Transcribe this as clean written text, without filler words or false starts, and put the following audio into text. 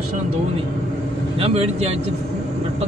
ലക്ഷണം തോന്നി. ഞാൻ പേടിച്ച് പെട്ടെന്ന്.